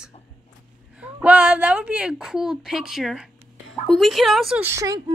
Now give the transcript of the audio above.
Well, that would be a cool picture. But we can also shrink.